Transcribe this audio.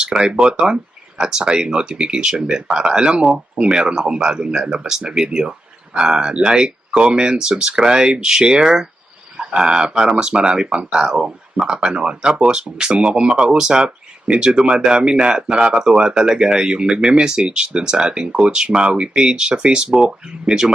Subscribe button at saka yung notification bell para alam mo kung meron akong bagong lalabas na video. Like, comment, subscribe, share, para mas marami pang taong makapanood. Tapos, kung gusto mo akong makausap, medyo dumadami na at nakakatuwa talaga yung nagme-message dun sa ating Coach Maui page sa Facebook. Medyo